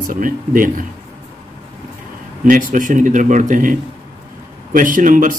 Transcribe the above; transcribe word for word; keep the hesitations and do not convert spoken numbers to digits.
Answer में देना है। नेक्स्ट क्वेश्चन की तरफ बढ़ते हैं। Question number.